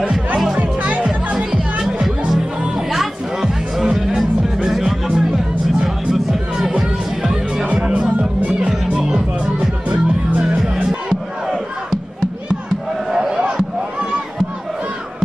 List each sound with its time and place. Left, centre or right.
0.6 s music: right
7.6 s music: right
9.8 s music: right
10.6 s music: centre
13.1 s a sound: centre